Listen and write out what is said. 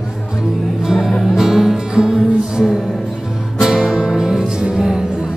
We were like horses, always together.